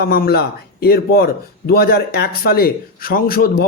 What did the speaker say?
মামলা। এরপর 2001 সালে সংসদ।